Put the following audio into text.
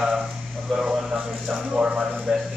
Magkaroon ng isang formal investigation.